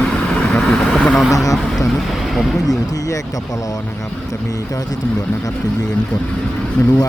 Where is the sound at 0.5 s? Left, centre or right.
Centre.